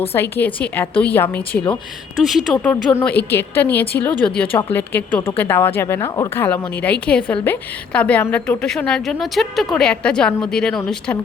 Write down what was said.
দোসাই খেয়েছি, এতই ইয়ামি ছিল। টুসি টোটোর জন্য এই কেকটা নিয়েছিল, যদিও চকলেট কেক টোটোকে দেওয়া যাবে না, ওর খালামণিরাই খেয়ে ফেলবে। তবে আমরা টোটো শোনার জন্য ছোট্ট করে একটা জন্মদিনের অনুষ্ঠান।